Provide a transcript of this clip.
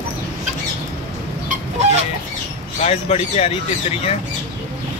ये गाइस बड़ी प्यारी तितरी है।